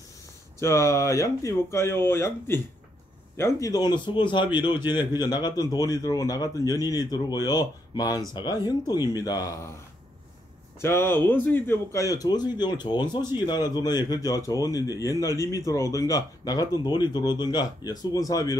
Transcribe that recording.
자, 양띠 볼까요? 양띠. 양띠도 오늘 수건사업이 이루어지네. 그죠? 나갔던 돈이 들어오고 나갔던 연인이 들어오고요. 만사가 형통입니다. 자, 원숭이띠 볼까요? 원숭이띠 오늘 좋은 소식이 날아들어요. 그죠? 좋은 옛날 님이 돌아오든가 나갔던 돈이 들어오든가, 예, 수건사업이.